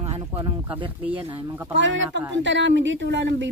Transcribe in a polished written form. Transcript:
Ano ko anong kabirthday yan ay mga Paano na kapanganakan. pagpunta namin dito, wala nang.